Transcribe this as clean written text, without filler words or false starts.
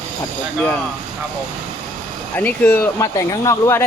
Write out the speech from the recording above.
ผัด6 เดือน ครับผม อันนี้คือมาแต่งข้างนอกหรือว่าได้